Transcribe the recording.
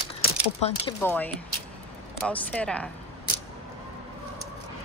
O Punk Boy. Qual será?